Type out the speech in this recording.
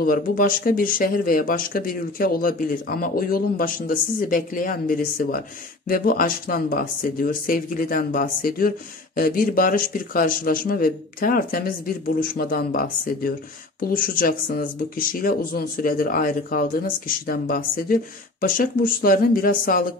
Var. Bu başka bir şehir veya başka bir ülke olabilir ama o yolun başında sizi bekleyen birisi var ve bu aşktan bahsediyor, sevgiliden bahsediyor. Bir barış, bir karşılaşma ve tertemiz bir buluşmadan bahsediyor. Buluşacaksınız bu kişiyle, uzun süredir ayrı kaldığınız kişiden bahsediyor. Başak burçlarının biraz sağlık